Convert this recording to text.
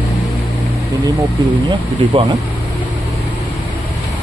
Ini mobilnya gede banget.